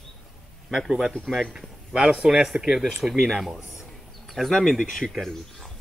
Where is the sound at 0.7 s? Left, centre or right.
Centre.